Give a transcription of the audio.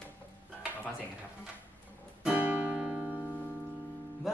มาฟังเสียงกันครับ